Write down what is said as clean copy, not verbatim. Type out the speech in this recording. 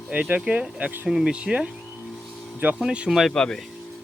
এইটাকে একসঙ্গে মিশিয়ে যখনই সময় পাবে।